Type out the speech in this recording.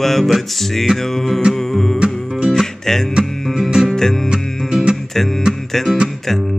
Babatsino. Ten, ten, ten, ten, ten.